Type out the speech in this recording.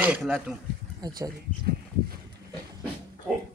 دیکھ لے توں۔ اچھا جی۔